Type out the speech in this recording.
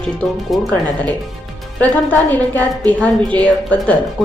तोडफोड करण्यात आले. प्रथमतः निलंग्यात बिहार विजयाबद्दल.